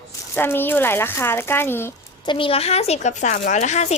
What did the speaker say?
จะมีอยู่หลายราคาตะกร้านี้ จะมี150กับ300 150